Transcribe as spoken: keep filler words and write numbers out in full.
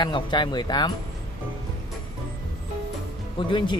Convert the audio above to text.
Ngọc trai mười tám. Cô chú anh chị.